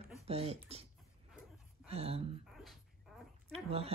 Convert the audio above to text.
but we'll